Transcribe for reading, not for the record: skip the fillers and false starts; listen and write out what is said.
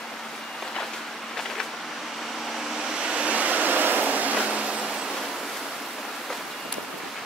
(no speech)